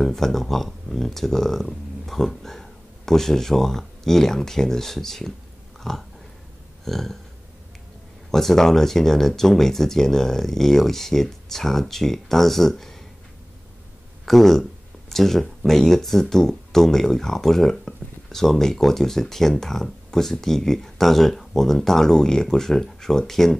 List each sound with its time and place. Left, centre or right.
0.0 s speech: centre
5.8 s dog: centre
6.8 s burping: centre
8.3 s speech: centre
14.2 s speech: centre